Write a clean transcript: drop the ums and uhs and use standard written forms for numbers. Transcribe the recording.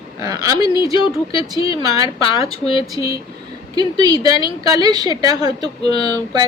আমি নিজেও ঢুকেছি, মায়ের পা ছুঁয়েছি, কিন্তু ইদানিংকালে সেটা হয়তো কয়েক।